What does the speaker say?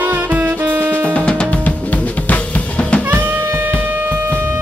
(no speech)